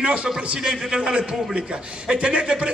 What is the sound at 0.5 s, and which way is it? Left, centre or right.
A man's voice, centre.